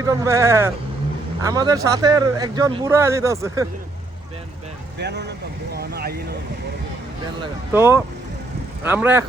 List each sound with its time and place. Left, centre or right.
0.0 s speech: centre
4.9 s speech: right
7.7 s speech: centre